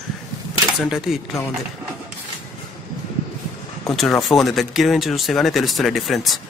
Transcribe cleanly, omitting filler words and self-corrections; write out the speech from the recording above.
Present అయితే ఇట్లా ఉంది, కొంచెం రఫ్గా ఉంది. దగ్గర నుంచి చూస్తే కానీ తెలుస్తుంది డిఫరెన్స్.